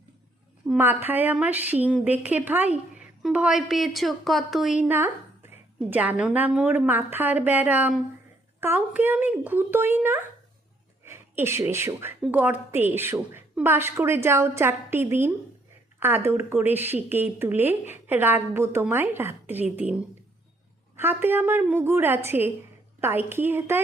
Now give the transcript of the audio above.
মাথায় আমার শিং দেখে ভাই ভয় পেয়েছ কতই না, জানো না মোর মাথার ব্যারাম, কাউকে আমি গুতোই না। এসো এসো গর্তে এসো, বাস করে যাও চারটি দিন, আদর করে শিকেই তুলে রাখবো তোমায় রাত্রি দিন। হাতে আমার মুগুর আছে, তাই কি হেতায়।